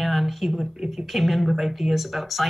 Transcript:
And he would, if you came in with ideas about science.